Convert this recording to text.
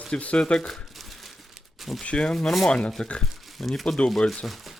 Все так вообще нормально так. Мені подобається.